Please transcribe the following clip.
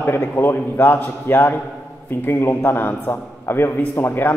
Alberi dai colori vivaci e chiari, finché in lontananza aveva visto una grande.